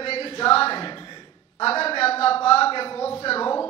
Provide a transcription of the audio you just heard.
मेरी जान है। अगर मैं अल्लाह पाक के खौफ से रोऊं।